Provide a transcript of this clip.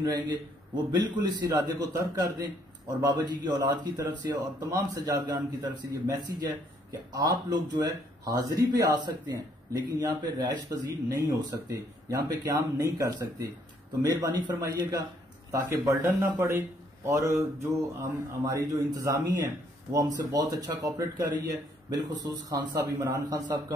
रहेंगे, वो बिल्कुल इस इरादे को तर्क कर दें। और बाबा जी की औलाद की तरफ से और तमाम सज्जादगान की तरफ से ये मैसेज है कि आप लोग जो है हाजिरी पे आ सकते हैं, लेकिन यहाँ पे रिहाइश पजीर नहीं हो सकते, यहाँ पे क़याम नहीं कर सकते। तो मेहरबानी फरमाइएगा ताकि बर्डन ना पड़े। और जो हमारी जो इंतजामी है वो हमसे बहुत अच्छा कोऑपरेट कर रही है, बिलखुसूस खान साहब इमरान खान साहब का।